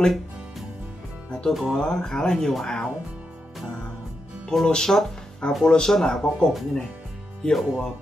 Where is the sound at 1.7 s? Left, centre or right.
Centre.